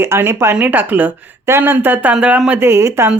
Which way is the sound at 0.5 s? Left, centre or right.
Right.